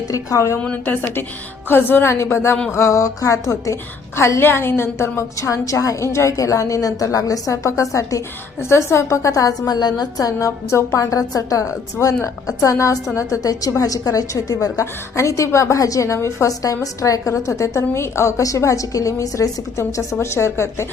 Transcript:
काहीतरी खाऊया म्हणून त्यासाठी खजूर आणि बदाम खात होते. खाल्ले आणि नंतर मग छान चहा एन्जॉय केला आणि नंतर लागले स्वयंपाकासाठी. तर स्वयंपाकात आज मला ना चणा, जो पांढरा चणा असतो ना, तर त्याची भाजी करायची होती बरं का. आणि ती भाजी आहे ना, मी फर्स्ट टाइमच ट्राय करत होते. तर मी कशी भाजी केली, मीच रेसिपी तुमच्यासोबत शेअर करते.